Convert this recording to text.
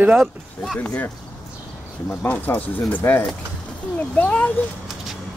It up? It's in here. So my bounce house is in the bag. In the bag?